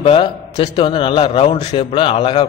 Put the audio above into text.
இப்போ செஸ்ட்டை வந்து நல்லா ரவுண்ட் ஷேப்பில் அழகாக.